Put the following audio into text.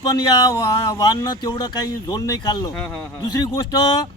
पण या वाहननं तेवढं काही झोल नाही खाल्लं. हा, हा, हा. दुसरी गोष्ट.